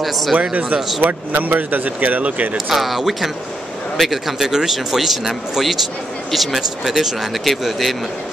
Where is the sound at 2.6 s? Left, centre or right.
Centre.